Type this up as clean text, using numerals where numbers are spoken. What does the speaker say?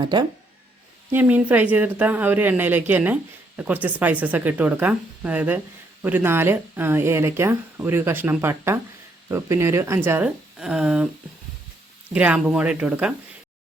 മാറ്റാം. ഞാൻ മീൻ ഫ്രൈ ചെയ്തെടുത്ത ആ ഒരു എണ്ണയിലേക്ക് തന്നെ കുറച്ച് സ്പൈസസൊക്കെ ഇട്ട് കൊടുക്കാം. അതായത് ഒരു 4 ഏലക്ക, ഒരു കഷ്ണം പട്ട, പിന്നെ ഒരു 5-6 ഗ്രാമ്പും കൂടെ ഇട്ട് കൊടുക്കാം.